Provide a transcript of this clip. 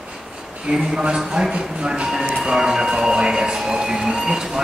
In Lines 3 to 9 Garden of RAS 14 Mike.